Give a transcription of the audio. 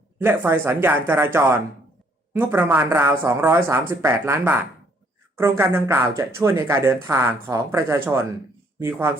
และไฟสัญญาณจราจร งบประมาณราว 238 ล้านบาท โครงการดังกล่าวจะช่วยในการเดินทางของประชาชน มีความ